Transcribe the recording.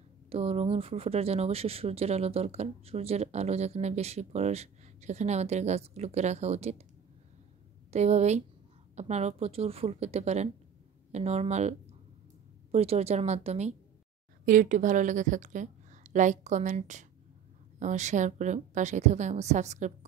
তো রঙিন ফুল ফোটার জন্য অবশ্যই সূর্যের আলো দরকার। সূর্যের আলো যেখানে বেশি পড়ে সেখানে আমাদের গাছগুলোকে রাখা উচিত। তো এভাবেই আপনারাও প্রচুর ফুল পেতে পারেন নর্মাল পরিচর্যার মাধ্যমেই। ভিডিওটি ভালো লেগে থাকলে লাইক, কমেন্ট এবং শেয়ার করে পাশে থাকবেন এবং সাবস্ক্রাইব।